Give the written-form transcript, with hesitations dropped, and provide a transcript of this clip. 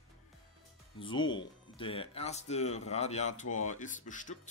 So, der erste Radiator ist bestückt.